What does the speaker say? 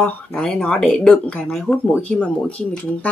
Đấy, nó để đựng cái máy hút mũi khi mà mỗi khi mà chúng ta.